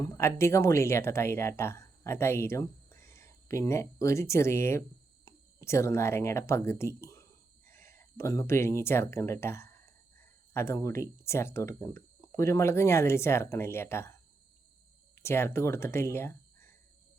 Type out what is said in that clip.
അധികം പുളിയില്ലാത്ത തൈരാട്ടാ. ആ തൈരും പിന്നെ ഒരു ചെറിയ ചെറുനാരങ്ങയുടെ പകുതി ഒന്ന് പിഴിഞ്ഞ് ചേർക്കുന്നുണ്ട് കേട്ടോ. അതും കൂടി ചേർത്ത് കൊടുക്കുന്നുണ്ട്. കുരുമുളക് ഞാൻ അതിൽ ചേർക്കണില്ല കേട്ടോ, ചേർത്ത് കൊടുത്തിട്ടില്ല.